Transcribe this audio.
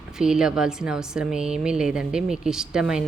Feel అవ్వాల్సిన అవసరం ఏమీ లేదండి. మీకు ఇష్టమైన.